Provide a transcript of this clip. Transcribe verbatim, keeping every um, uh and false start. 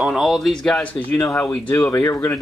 On all of these guys, because you know how we do over here. We're going to